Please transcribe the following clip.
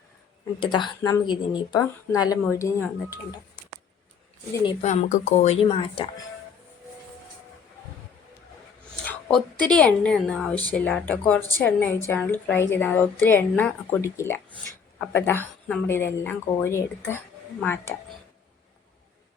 എന്നിട്ട് നമുക്കിതിനിപ്പം നല്ല മൊരിഞ്ഞ് വന്നിട്ടുണ്ട്. ഇതിനിപ്പോൾ നമുക്ക് കോരി മാറ്റാം. ഒത്തിരി എണ്ണയൊന്നും ആവശ്യമില്ല കേട്ടോ. കുറച്ച് എണ്ണ ഒഴിച്ചാണെങ്കിൽ ഫ്രൈ ചെയ്താൽ മതി. ഒത്തിരി എണ്ണ കുടിക്കില്ല. അപ്പോൾ ദാ നമ്മളിതെല്ലാം കോരിയെടുത്ത് മാറ്റാം.